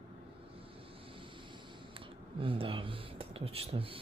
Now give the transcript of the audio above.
Да, это точно.